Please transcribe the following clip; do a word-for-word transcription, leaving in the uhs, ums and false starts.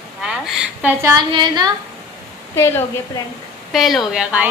पहचान गए ना? फेल हो गया प्रैंक, फेल हो गया गाइस।